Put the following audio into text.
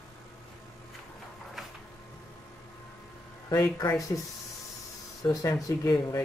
Ray Crisis Senshige Ray.